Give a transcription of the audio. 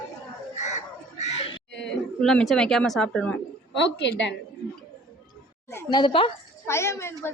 ஃபுல்லாக மிச்சம் வைக்காமல் சாப்பிட்றணும். Okay, done. என்னதுப்பா?